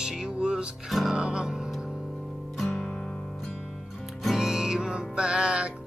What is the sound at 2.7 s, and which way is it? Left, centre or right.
Music, centre.